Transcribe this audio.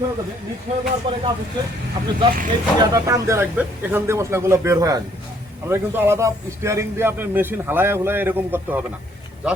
হয়ে যাবে। মিক্স হয়ে যাওয়ার পরে কাজ হচ্ছে আপনি জাস্ট এই ইয়াটা টান দিয়ে রাখবেন, এখান দিয়ে মশলাগুলো বের হয়ে আসবে। আমরা কিন্তু আলাদা স্টিয়ারিং দিয়ে আপনার মেশিন হালায় হুলায় এরকম করতে হবে না। জাস্ট।